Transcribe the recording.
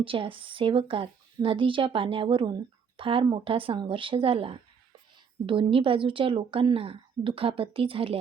सेवकात नदीच्या पाण्यावरून फार मोठा संघर्ष झाला. दोन्ही बाजूच्या लोकांना दुखापती झाल्या.